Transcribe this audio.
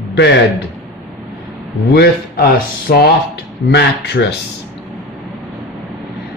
Bed with a soft mattress.